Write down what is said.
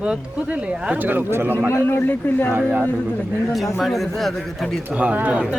ಬದುಕುದಿಲ್ಲ ಯಾರು. ಚಲೋ ಮಾಡಿ. ನೋಡ್ಲಿಕ್ಕೆ ಇಲ್ಲಿ ಯಾರು. ಮಾಡಿದ್ರೆ ಅದಕ್ಕೆ ತಡೀತು. ಹಾಂ.